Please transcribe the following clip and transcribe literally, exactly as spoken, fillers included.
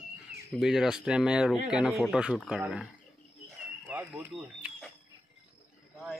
बीच रास्ते में रुक के ना फोटो शूट कर रहे हैं। बहुत दूर है।